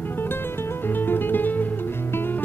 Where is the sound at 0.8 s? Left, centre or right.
Left.